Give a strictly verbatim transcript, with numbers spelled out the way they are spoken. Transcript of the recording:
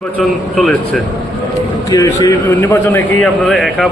নির্বাচন চলে এসছে, কি- সেই নির্বাচনে কি আপনারা একা?